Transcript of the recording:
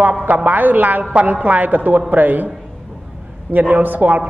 ប់កបៅឡើងប៉ិនផ្លែកទួតព្រៃញាតិញោមស្គាល់។